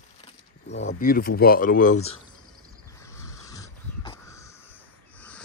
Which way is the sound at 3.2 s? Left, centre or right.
Centre.